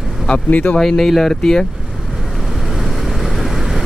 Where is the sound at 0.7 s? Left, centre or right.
Centre.